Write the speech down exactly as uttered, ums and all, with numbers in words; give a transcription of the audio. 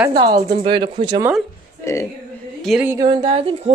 Ben de aldım böyle kocaman. Ee, geri gönderdim.